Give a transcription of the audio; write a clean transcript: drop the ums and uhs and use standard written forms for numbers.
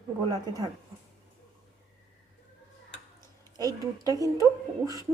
গোলাতে থাকবো। এই দুধটা কিন্তু উষ্ণ।